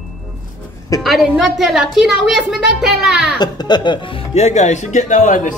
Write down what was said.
I did Nutella. Kina, where's my Nutella? Yeah, guys, she get that one.